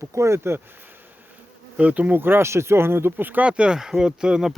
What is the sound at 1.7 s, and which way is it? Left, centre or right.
Speech, centre.